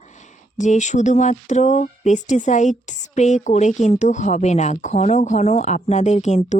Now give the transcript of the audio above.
যে শুধুমাত্র pesticide spray করে কিন্তু হবে না, ঘন ঘন আপনাদের কিন্তু।